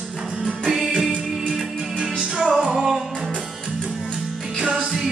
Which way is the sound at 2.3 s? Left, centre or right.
Centre.